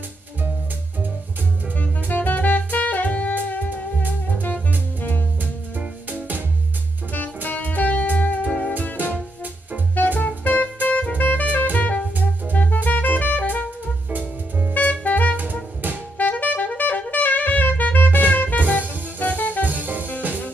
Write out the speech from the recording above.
(no speech)